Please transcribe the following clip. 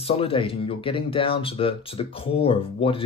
Consolidating, you're getting down to the core of what it